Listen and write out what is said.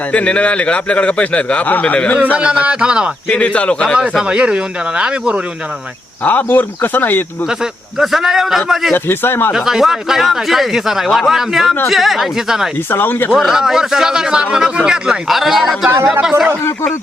त्यांनी नवे आणले का? आपल्याकडे का पैसे नाहीत का? आपण बी नवे आणले. तुम्ही म्हणला नाही, थांबा थांबा. तिन्ही चालू करायचं. थांबा, थांबा, येर येऊन देणार नाही आम्ही, बोरवर येऊन देणार नाही. हा बोर कसं नाही येत? कसं? कसं नाही येऊ देत माझी? त्यात हिस्सा आहे माझा. कसा हिस्सा आहे? काय हिस्सा आहे? वाटणी आमची. काय हिस्सा नाही, वाटणी आमची. वाटणी आमची आहे. काय हिस्सा नाही. हिस्सा लावून घेतला. बोर शेजारी मारणार कोणाकडून घेतलाय? अरे.